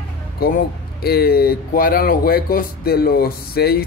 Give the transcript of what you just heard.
Cómo cuadran los huecos de los 6.